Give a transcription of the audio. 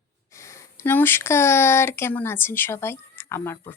নমস্কার, কেমন আছেন সবাই? আমার।